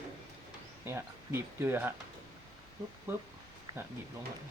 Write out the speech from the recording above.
นี่ฮะบีบเกลือฮะ ปึ๊บปึ๊บฮะบีบลงฮะ